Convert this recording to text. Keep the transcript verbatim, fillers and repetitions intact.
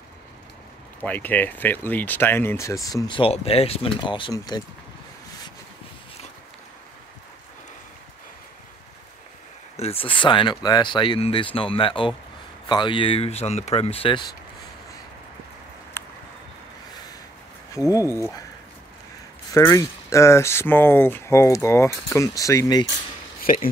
Like if it leads down into some sort of basement or something. There's a sign up there saying there's no metal values on the premises. Ooh, very uh, small hole though. Couldn't see me fitting.